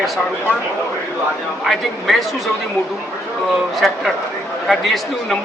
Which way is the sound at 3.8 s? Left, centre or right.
Centre.